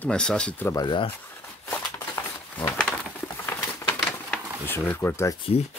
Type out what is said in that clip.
Mais fácil de trabalhar. Ó. Deixa eu recortar aqui.